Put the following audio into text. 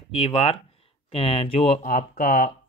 ये बार जो आपका।